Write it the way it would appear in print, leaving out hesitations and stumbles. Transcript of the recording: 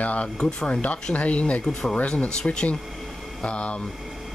Are good for induction heating, they're good for resonant switching.